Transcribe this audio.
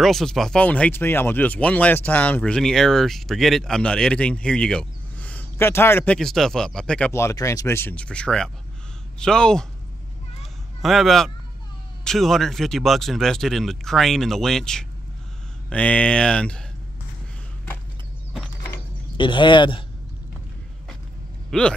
Girl, since my phone hates me, I'm going to do this one last time. If there's any errors, forget it. I'm not editing. Here you go. Got tired of picking stuff up. I pick up a lot of transmissions for scrap. So I have about 250 bucks invested in the crane and the winch, and it had, ugh, I